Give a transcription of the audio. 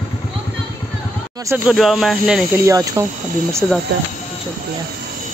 मरसद को जो है मैं लेने के लिए आ चुका हूँ, अभी मरसद आता है तो चलते हैं।